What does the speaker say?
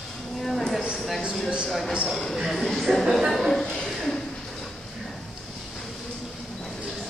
And I have some extras, so I guess I'll put it on.